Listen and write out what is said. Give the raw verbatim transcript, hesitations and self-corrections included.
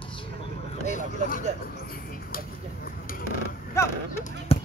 Eh, lagi lagi aja.